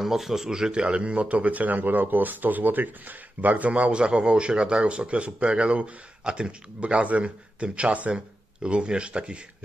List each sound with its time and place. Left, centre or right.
0.0 s speech: centre
0.7 s speech: right
3.9 s speech: right
6.8 s speech: right
8.6 s speech: right